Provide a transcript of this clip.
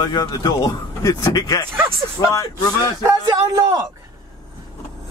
You open the door, you dickhead. Right, reverse it. How's it unlock?